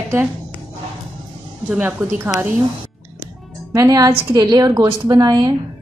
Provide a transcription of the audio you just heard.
है जो मैं आपको दिखा रही हूँ। मैंने आज करेले और गोश्त बनाए हैं।